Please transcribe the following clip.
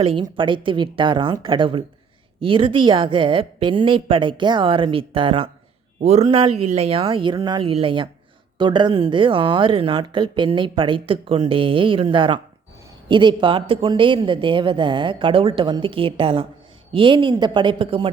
படைத்து விட்டாராம் கடவுள். இறுதியாக பெண்ணை படைக்க ஆரம்பித்தாராம். ஒரு நாள் இல்லையா, இரு நாள் இல்லையா, தொடர்ந்து 6 நாட்கள் பெண்ணை படைத்து கொண்டே இருந்தாராம். இதை பார்த்து கொண்டே இருந்த தேவதை கடவுள்கிட்ட வந்து கேட்டாலாம், ஏன் இந்த படைப்புக்கு மட்டும்